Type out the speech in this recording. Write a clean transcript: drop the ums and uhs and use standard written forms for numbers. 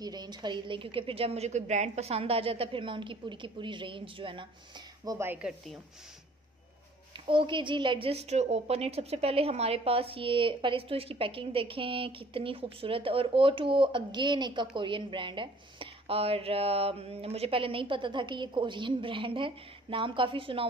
Range ख़रीद लें, क्योंकि फिर जब मुझे कोई ब्रांड पसंद आ जाता है फिर मैं उनकी पूरी की पूरी रेंज जो है ना वो बाय करती हूँ। Okay ji, let just open it. सबसे पहले हमारे पास ये, पहले तो इसकी पैकिंग देखें कितनी खूबसूरत। और O2O again एक कोरियन ब्रांड है और मुझे पहले नहीं पता था कि ये कोरियन ब्रांड है, नाम काफ़ी सुना।